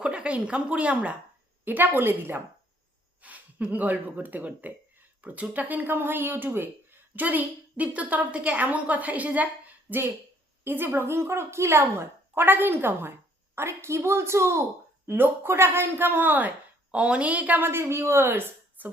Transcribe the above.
টাকা ইনকাম করি আমরা, এটা বলে দিলাম গল্প করতে করতে। প্রচুর টাকা ইনকাম হয় ইউটিউবে। যদি দীপ্তর তরফ থেকে এমন কথা এসে যায় যে এই যে ব্লগিং করো কী লাভ হয়, ক টাকা ইনকাম হয়, আরে কি বলছো, লক্ষ টাকা ইনকাম হয়। অনেক আমাদের ভিউয়ার্স।